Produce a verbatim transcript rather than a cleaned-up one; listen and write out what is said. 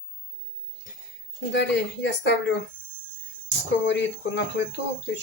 Далі я ставлю сковорідку на плиту, включаю.